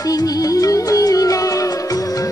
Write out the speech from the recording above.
ছিঙিলে।